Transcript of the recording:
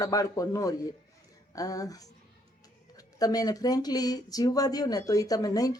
બાળકો ન રહીએ. તમે એને ફ્રેન્કલી જીવવા દો ને તો એ તમે નહીં.